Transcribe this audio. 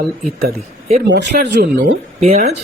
ইত্যাদি। এর মশলার জন্য পেঁয়াজ।